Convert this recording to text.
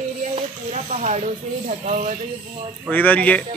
Area है ये पूरा पहाड़ों से ही ढका हुआ है, तो ये बहुत और इधर ये।